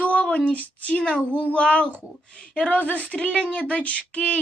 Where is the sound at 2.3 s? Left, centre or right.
Left.